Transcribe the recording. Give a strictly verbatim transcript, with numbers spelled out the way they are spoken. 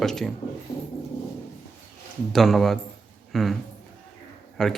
পাঁচটি। ধন্যবাদ। হুম। আর।